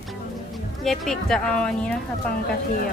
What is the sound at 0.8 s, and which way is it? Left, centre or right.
A child's voice, centre.